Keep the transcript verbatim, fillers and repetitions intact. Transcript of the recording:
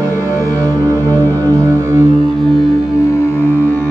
(no speech)